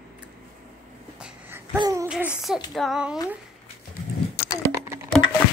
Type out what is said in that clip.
Let me just sit down.